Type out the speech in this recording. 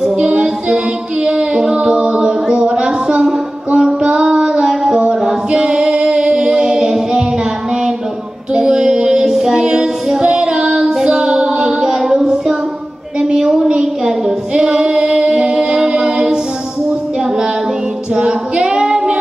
Que te quiero con todo el corazón, con todo el corazón. Que tú eres el anhelo, tú eres mi esperanza, de mi única ilusión, de mi única ilusión. Es la dicha que me